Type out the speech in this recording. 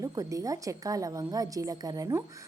కొద్దిగా చెక్క, లవంగా, జీలకర్రను.